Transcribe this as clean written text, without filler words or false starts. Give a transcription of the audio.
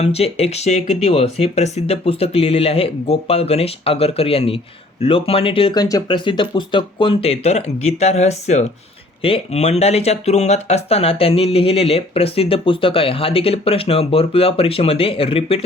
आमचे 101 दिवस हे प्रसिद्ध पुस्तक लिहिलेले आहे गोपाल गणेश आगरकर यांनी. लोकमान्य टिळकांचे प्रसिद्ध पुस्तक कोणते? तर गीतारहस्य हे मंडालेच्या तुरुंगात असताना त्यांनी लिहिलेले प्रसिद्ध पुस्तक आहे. हा देखील प्रश्न भरपूर परीक्षेमध्ये रिपीट.